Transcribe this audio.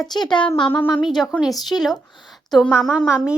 এটা মামা মামি যখন এসছিল, তো মামা মামি।